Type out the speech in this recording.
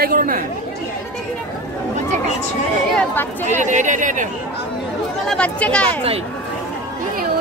করো না। বাচ্চা। এটা। বাচ্চা।